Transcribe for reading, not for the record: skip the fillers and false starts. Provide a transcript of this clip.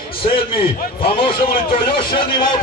Sedmi, pa možemo li to još jednim?